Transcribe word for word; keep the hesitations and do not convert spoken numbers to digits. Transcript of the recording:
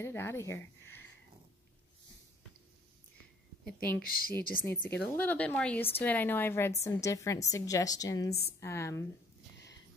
Get it out of here. I think she just needs to get a little bit more used to it. I know I've read some different suggestions um,